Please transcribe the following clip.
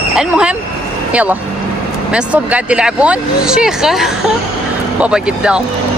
المهم يلا من الصبح قاعد يلعبون. شيخة بابا قدام.